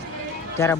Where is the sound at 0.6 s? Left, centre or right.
Centre.